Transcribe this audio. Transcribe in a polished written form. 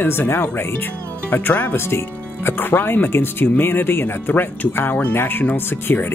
Is an outrage, a travesty, a crime against humanity, and a threat to our national security.